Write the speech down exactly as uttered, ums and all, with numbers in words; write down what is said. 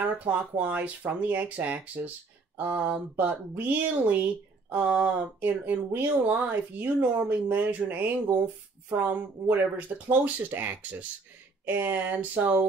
Counterclockwise from the x-axis, um, but really, uh, in, in real life, you normally measure an angle from whatever's the closest axis. And so